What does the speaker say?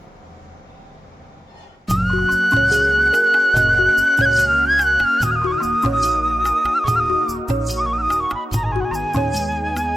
(no speech)